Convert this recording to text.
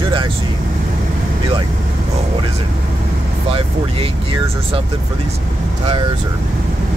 Should actually be like, oh, what is it? 548 gears or something for these tires, or